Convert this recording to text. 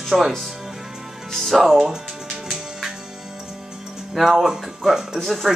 Choice. So, now, this is for